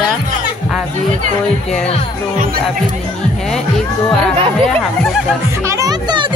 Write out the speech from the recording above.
अभी कोई गेस्ट लोग अभी नहीं है, एक दो आ रहा है, हम लोग घर पे।